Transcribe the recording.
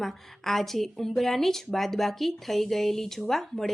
આજે ઉંબરાની જ બાદબાકી થઈ ગયેલી જોવા મળે.